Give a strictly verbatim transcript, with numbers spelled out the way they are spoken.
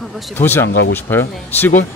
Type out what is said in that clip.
가고 싶어요. 도시 안 가고 싶어요? 네. 시골?